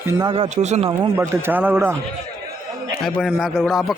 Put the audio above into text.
ఇందాక చూస్తున్నాము, బట్ చాలా కూడా అయిపోయినాయి మేకలు కూడా. ఆ పక్క.